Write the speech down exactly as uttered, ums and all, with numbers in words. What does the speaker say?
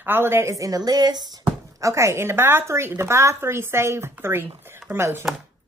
All of that is in the list. Okay, in the buy three, the buy three, save three promotion.